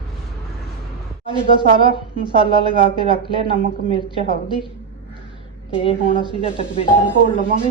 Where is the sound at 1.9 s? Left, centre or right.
Centre.